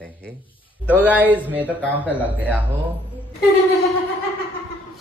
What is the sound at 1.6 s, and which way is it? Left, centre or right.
Speech, centre.